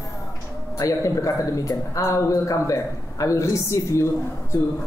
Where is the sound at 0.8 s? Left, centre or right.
Left.